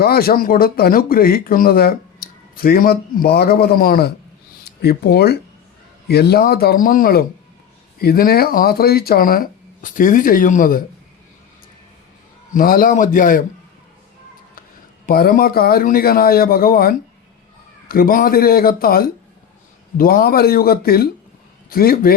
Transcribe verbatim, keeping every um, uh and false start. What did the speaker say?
പ്രകാശം കൊടുത്തനുഗ്രഹിക്കുന്നത് ശ്രീമദ് ഭാഗവതമാണ്. ഇപ്പോൾ എല്ലാ ധർമ്മങ്ങളും ഇതിനെ ആശ്രയിച്ചാണ് സ്ഥിതി ചെയ്യുന്നത്. നാലാം അധ്യായം. പരമകാരുണികനായ ഭഗവാൻ കൃപാതിരേകത്താൽ ദ്വാപരയുഗത്തിൽ ശ്രീ.